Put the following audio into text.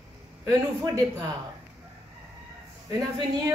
Un nouveau départ, un avenir.